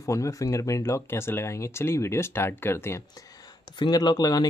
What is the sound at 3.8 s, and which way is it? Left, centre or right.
Speech, left.